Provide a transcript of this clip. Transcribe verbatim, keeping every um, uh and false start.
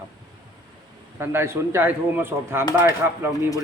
ท่านใดสนใจโทรมาสอบถามได้ครับ เรามีบริ